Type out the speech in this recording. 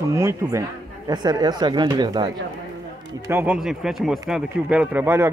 Muito bem. Essa é a grande verdade. Então vamos em frente mostrando aqui o belo trabalho. Eu